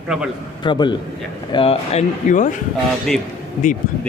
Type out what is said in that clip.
Prabal. Prabal. Yeah. And you are? Deep. Deep.